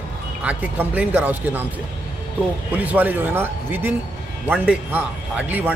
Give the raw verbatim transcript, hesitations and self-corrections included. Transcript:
आके कंप्लेन करा उसके नाम से, तो पुलिस वाले जो है ना with in one day, हाँ हार्डली वन।